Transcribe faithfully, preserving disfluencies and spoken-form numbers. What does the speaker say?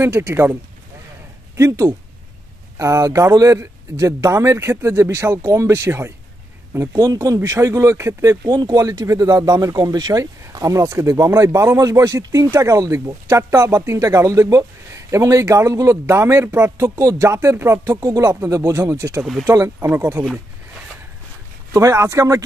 একটি গাড়ল, কিন্তু গাড়লের যে দামের ক্ষেত্রে যে বিশাল কম বেশি হয়, মানে কোন কোন বিষয়গুলোর ক্ষেত্রে কোন কোয়ালিটি ভেদে দামের কম বেশি হয় আমরা আজকে দেখব। আমরা এই বারো মাস বয়সী তিনটা গাড়ল দেখব, চারটা বা তিনটা গাড়ল দেখব এবং এই গাড়লগুলোর দামের পার্থক্য, জাতের পার্থক্যগুলো আপনাদের বোঝানোর চেষ্টা করবো। চলেন আমরা কথা বলি। তো ভাই আজকে আমরা